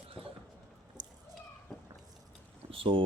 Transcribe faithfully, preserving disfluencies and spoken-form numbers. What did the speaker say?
So.